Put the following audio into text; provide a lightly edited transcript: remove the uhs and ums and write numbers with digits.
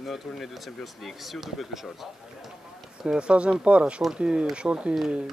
Në turin e dytë Champions League, si ju duket ky short? E thashë më para, shorti.